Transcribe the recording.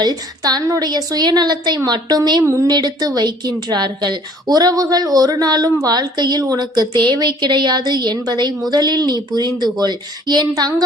தன்னுடைய சுயநலத்தை மட்டுமே முன்னெடுத்து வைக்கின்றார்கள். உறவுகள் ஒரு நாளும் வாழ்க்கையில் உனக்கு தேவை கிடையாது என்பதை முதலில் நீ புரிந்து கொள். என் தங்க.